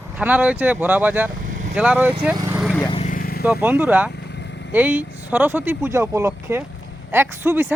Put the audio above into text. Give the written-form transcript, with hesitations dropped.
থানা রয়েছে বরাবাজার, জেলা রয়েছে পুরুলিয়া। তো বন্ধুরা, এই সরস্বতী পূজা উপলক্ষে এক সুবিশাল।